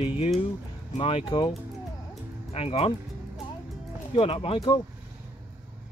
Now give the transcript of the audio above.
You, Michael. Hang on. You're not Michael.